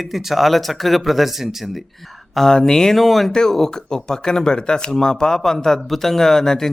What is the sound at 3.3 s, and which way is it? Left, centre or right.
Speech, centre.